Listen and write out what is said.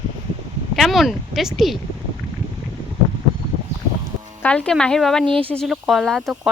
কেমন টেস্টি? কালকে মাহির বাবা নিয়ে এসেছিল কলা, তো।